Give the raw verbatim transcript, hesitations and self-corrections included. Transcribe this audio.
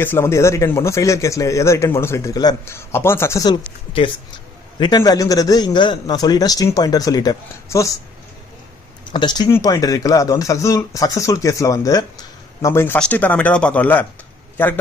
கேஸில் வந்து எதை ரிட்டர்ன் பண்ணும், ஃபெயிலியர் கேஸில் எதை ரிட்டர்ன் பண்ணும் சொல்லிட்டு இருக்குல்ல. அப்போ successful case return வேல்யூங்கிறது இங்கே நான் சொல்லிட்டேன், ஸ்ட்ரிங் பாயிண்டர் சொல்லிட்டேன். ஸோ அந்த ஸ்ட்ரிங் பாயிண்டர் இருக்குல்ல, அது வந்து சக்ஸஸ்ஃபுல் சக்ஸஸ்ஃபுல் கேஸில் வந்து நம்ம இங்கே ஃபர்ஸ்ட் பேராமீட்டராக பார்த்தோம்ல, கேரக்டர்.